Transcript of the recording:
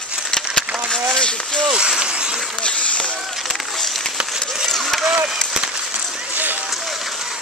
Come on, Riders, let's go. Keep it up.